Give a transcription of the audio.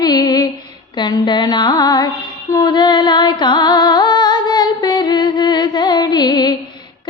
கண்ட நாள் முதலாய் காதல் பெருகுதடி.